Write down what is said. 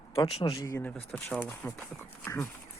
Точно ж її не вистачало. Ну так.